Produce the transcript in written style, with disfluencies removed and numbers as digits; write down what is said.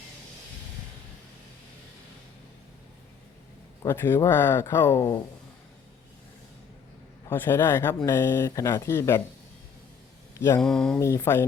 ก็ถือว่าเข้า พอใช้ได้ครับในขณะที่แบต ยังมีไฟ